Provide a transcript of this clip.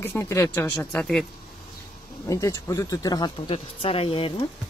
Км явж байгаа шүү. За, тэгээд мэдээж Bluetooth-ээр холбогдоод утсаараа ярина.